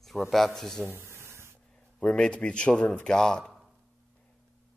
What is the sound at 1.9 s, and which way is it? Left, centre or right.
Speech, centre.